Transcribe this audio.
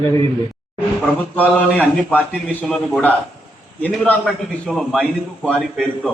జరిగింది. ప్రభుత్వాల్లోని అన్ని పార్టీల విషయంలోనూ కూడా ఎన్విరాన్మెంటల్ విషయంలో మైనింగ్ క్వారీ పేరుతో.